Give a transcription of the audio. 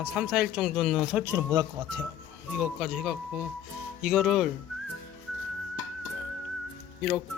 3, 4일 정도는 설치를 못 할 것 같아요. 이것까지 해갖고 이거를 이렇게.